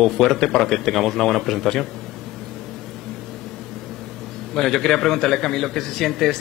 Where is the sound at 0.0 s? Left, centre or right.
Centre.